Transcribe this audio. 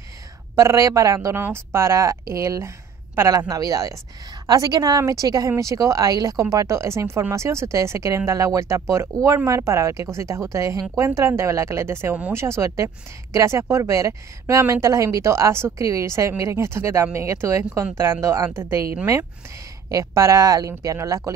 Preparándonos para las Navidades. Así que nada, mis chicas y mis chicos, ahí les comparto esa información. Si ustedes se quieren dar la vuelta por Walmart para ver qué cositas ustedes encuentran, de verdad que les deseo mucha suerte. Gracias por ver. Nuevamente las invito a suscribirse. Miren esto que también estuve encontrando antes de irme. Es para limpiarnos las colitas.